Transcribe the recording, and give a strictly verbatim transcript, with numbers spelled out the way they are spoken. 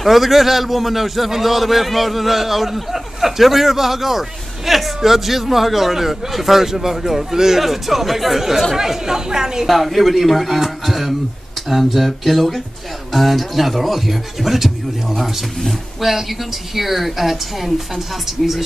Oh, the great old woman now, she comes all the way from out in, uh, out in... Do you ever hear of Aughagower? Yes. Yeah, she's from Aughagower anyway. She's a parish of Aughagower. There you go. Now I'm here with Emer and, um, and uh, Gael Óga, and now they're all here. You better tell me who they all are so you know. Well, you're going to hear uh, ten fantastic musicians.